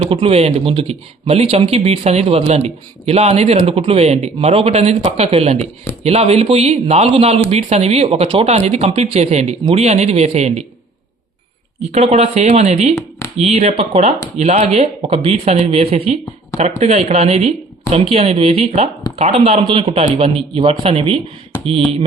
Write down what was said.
కుట్లు వేయండి ముందుకి. మళ్ళీ చమ్కీ బీడ్స్ అనేది వదలండి. ఇలా అనేది 2 కుట్లు వేయండి. మరొకటి అనేది పక్కకు వెళ్ళండి. ఇలా వెళ్ళిపోయి 4 4 బీడ్స్ అనేవి ఒక చోట అనేది కంప్లీట్ చేసేయండి. ముడి అనేది వేసేయండి. ఇక్కడ కూడా సేమ్ అనేది ఈ రెప్పకు కూడా ఇలాగే ఒక బీడ్స్ అనేది వేసేసి కరెక్ట్గా ఇక్కడ అనేది చమ్కీ అనేది వేసి ఇక్కడ కాటన్ దారంతోనే కుట్టాలి. ఇవన్నీ ఈ వర్క్స్ అనేవి ఈ.